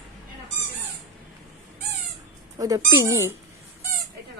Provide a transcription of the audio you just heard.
ওইটা পিগি।